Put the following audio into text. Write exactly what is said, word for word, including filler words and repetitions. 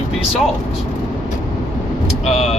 be solved. Uh,